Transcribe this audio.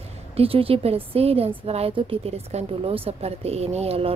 Dicuci bersih dan setelah itu ditiriskan dulu seperti ini ya lor.